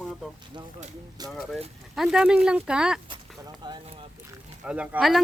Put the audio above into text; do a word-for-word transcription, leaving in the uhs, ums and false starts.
Mga to. Langka din. Langka rin. Ang daming langka. Parang kaano nga po dito. Ah, langka. Alang.